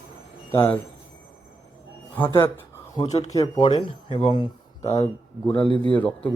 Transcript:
তার হঠাৎ হোঁচট খেয়ে পড়েন এবং তার গোড়ালি দিয়ে রক্ত।